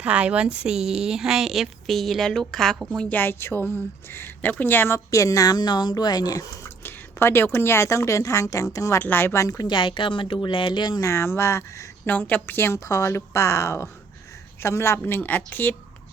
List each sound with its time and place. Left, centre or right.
0.0 s speech: centre
3.0 s speech: left
5.1 s a woman's voice: left
6.8 s a woman's voice: left
9.0 s speech: left
10.3 s speech: left
11.0 s speech: left
12.0 s a woman's voice: left
15.0 s speech: left